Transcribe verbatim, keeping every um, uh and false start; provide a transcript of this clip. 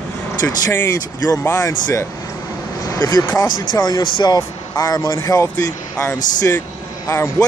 To change your mindset. If you're constantly telling yourself, I am unhealthy, I am sick, I am what.